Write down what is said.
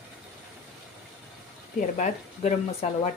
ત્યારબાદ ગરમ મસાલો.